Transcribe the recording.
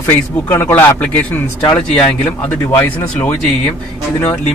Facebook കണക്കുള്ള application install ചെയ്യാമെങ്കിലും അത് ഡിവൈസിനെ slow ചെയ്യുകയും ഇതിന്.